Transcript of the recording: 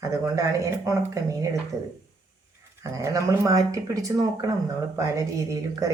അതുകൊണ്ടാണ് ഞാൻ ഉണക്കമീൻ എടുത്തത്. അങ്ങനെ നമ്മൾ മാറ്റി പിടിച്ച് നോക്കണം. നമ്മൾ പല രീതിയിലും കറി.